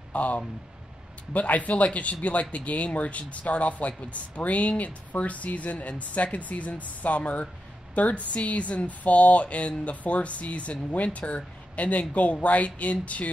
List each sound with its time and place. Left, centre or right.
0.1 s a woman's voice: left